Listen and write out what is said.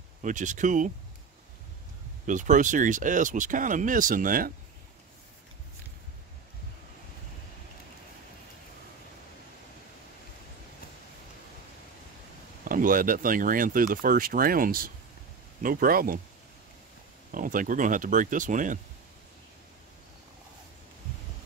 Which is cool, because Pro Series S was kind of missing that. I'm glad that thing ran through the first rounds. No problem. I don't think we're going to have to break this one in.